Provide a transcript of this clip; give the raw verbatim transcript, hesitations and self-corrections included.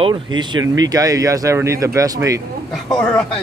He's your meat guy if you guys ever need the best meat. All right.